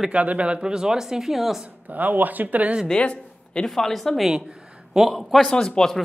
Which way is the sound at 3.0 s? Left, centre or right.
Left.